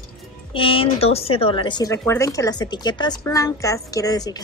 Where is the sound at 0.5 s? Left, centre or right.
Centre.